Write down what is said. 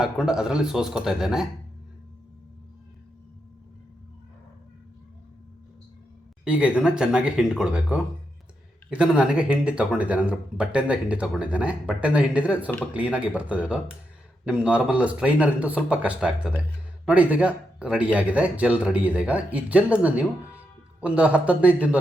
ಹಾಕ್ಕೊಂಡು ಅದರಲ್ಲಿ ಸೋಸ್ಕೋತಾ ಇದ್ದೇನೆ. ಈಗ ಇದನ್ನು ಚೆನ್ನಾಗಿ ಹಿಂಡ್ಕೊಳ್ಬೇಕು. ಇದನ್ನು ನನಗೆ ಹಿಂಡಿ ತೊಗೊಂಡಿದ್ದೇನೆ, ಅಂದರೆ ಬಟ್ಟೆಯಿಂದ ಹಿಂಡಿ ತೊಗೊಂಡಿದ್ದೇನೆ. ಬಟ್ಟೆಯಿಂದ ಹಿಂಡಿದರೆ ಸ್ವಲ್ಪ ಕ್ಲೀನಾಗಿ ಬರ್ತದೆ ಅದು. ನಿಮ್ಮ ನಾರ್ಮಲ್ ಸ್ಟ್ರೈನರಿಂದ ಸ್ವಲ್ಪ ಕಷ್ಟ ಆಗ್ತದೆ. ನೋಡಿ, ಇದೀಗ ರೆಡಿಯಾಗಿದೆ, ಜೆಲ್ ರೆಡಿ ಇದೆ. ಈಗ ಈ ಜೆಲ್ಲನ್ನು ನೀವು ಒಂದು 10-15 ದಿನದವರೆಗೆ.